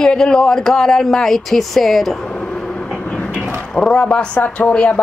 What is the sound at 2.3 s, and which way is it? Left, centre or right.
Vehicle, centre.